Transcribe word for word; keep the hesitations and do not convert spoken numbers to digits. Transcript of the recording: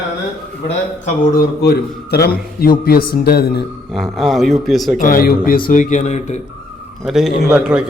ആണ് ഇവിടെ cupboard work വരും. ഇത്തരം യു പി എസിന്റെ അതിന്. ആ ആ U P S. ആ, U P S വയ്ക്കാനായിട്ട്. ഒരു ഇൻവെർട്ടർ.